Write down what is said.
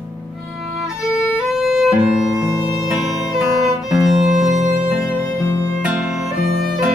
(no speech)